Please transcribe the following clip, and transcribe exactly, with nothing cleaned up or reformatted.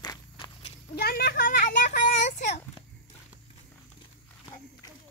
Yo mejor me alejo de eso.